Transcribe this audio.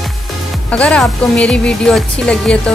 अगर आपको मेरी वीडियो अच्छी लगी है तो।